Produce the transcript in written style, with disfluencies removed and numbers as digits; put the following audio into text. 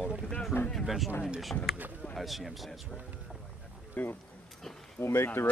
Improved Conventional Munition, that's what ICM stands for. We'll make the